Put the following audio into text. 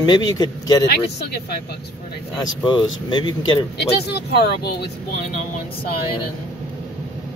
Maybe you could get it. I could still get $5 for it, I think. I suppose. Maybe you can get it. It doesn't look horrible with one on one side and.